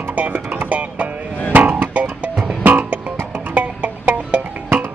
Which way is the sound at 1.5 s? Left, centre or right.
Right.